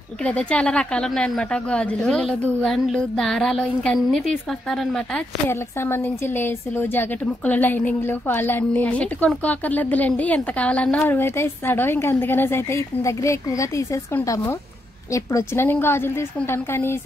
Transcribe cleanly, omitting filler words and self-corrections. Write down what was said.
ఇక్కడైతే చాలా రకాలు ఉన్నాయన్నమాట గాజులు, దువ్వాన్లు, దారాలు ఇంకా అన్ని తీసుకొస్తారనమాట. చీరలకు సంబంధించి లేసులు, జాకెట్ ముక్కలు, లైనింగ్లు, ఫాల్ అన్ని. షర్ట్ కొనుక్కోకర్లేదులేండి, ఎంత కావాలన్నా అరువు అయితే ఇస్తాడు. ఇంకా అందుకనేసి అయితే ఇతని దగ్గర ఎక్కువగా తీసేసుకుంటాము. ఎప్పుడు వచ్చినా నేను గాజులు తీసుకుంటాను, కానీ.